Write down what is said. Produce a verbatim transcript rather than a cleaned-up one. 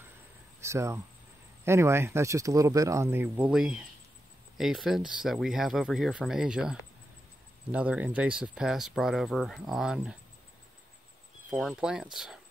So anyway, that's just a little bit on the woolly aphids that we have over here from Asia. Another invasive pest brought over on foreign plants.